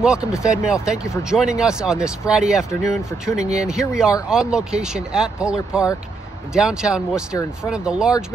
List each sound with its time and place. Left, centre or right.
0.0 s speech: centre